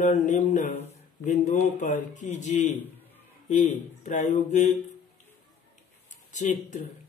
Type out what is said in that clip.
निम्न बिंदुओं पर कीजिए। ए प्रायोगिक चित्र।